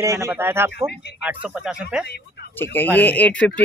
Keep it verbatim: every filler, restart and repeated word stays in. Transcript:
मैंने बताया था आपको आठ सौ पचास रुपये। ठीक है, ये एट फिफ्टी।